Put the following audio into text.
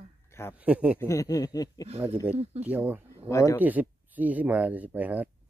ครับ ว่าจะไปเที่ยว ว่าวันที่ 14 15 สิไปหา